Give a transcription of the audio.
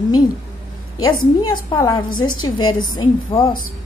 Mim, e as minhas palavras estiverem em vós,